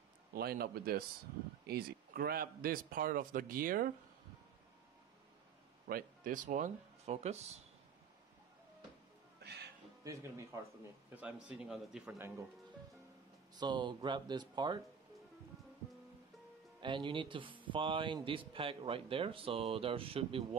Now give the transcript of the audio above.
Line up with this. Easy. Grab this part of the gear. Right, this one. Focus. This is gonna be hard for me because I'm sitting on a different angle. So grab this part. And you need to find this peg right there. So there should be